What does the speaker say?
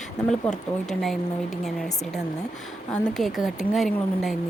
നമ്മൾ പുറത്ത് പോയിട്ടുണ്ടായിരുന്നു വെഡിങ് ആനിവേഴ്സറിയുടെ അന്ന്. അന്ന് കേക്ക് കട്ടിങ് കാര്യങ്ങളൊന്നും ഉണ്ടായിരുന്നില്ല.